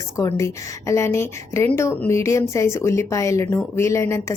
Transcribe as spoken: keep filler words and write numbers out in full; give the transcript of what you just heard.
చేసుకోండి. అలానే రెండు మీడియం సైజు ఉల్లిపాయలను వీలైనంత.